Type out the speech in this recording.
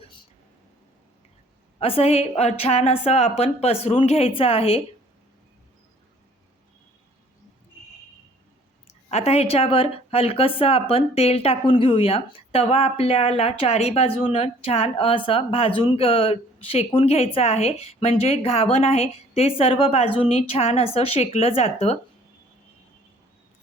असं हे छान असं आपण पसरून घ्यायचं आहे. आता ह्याच्यावर हलकंसं आपण तेल टाकून घेऊया. तवा आपल्याला चारी बाजूनं छान असं भाजून शेकून घ्यायचा आहे, म्हणजे घावन आहे ते सर्व बाजूनी छान असं शेकलं जातं.